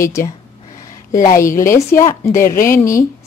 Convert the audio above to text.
Ella. La iglesia de Reni.